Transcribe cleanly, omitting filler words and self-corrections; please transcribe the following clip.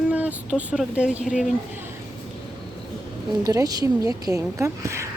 149 гривень. До речі, м'якенька.